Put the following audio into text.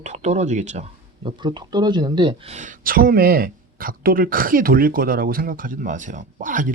툭 떨어지겠죠. 옆으로 툭 떨어지는데 처음에 각도를 크게 돌릴 거다라고 생각하지 마세요. 막.